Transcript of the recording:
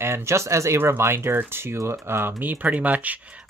And just as a reminder to me, pretty much,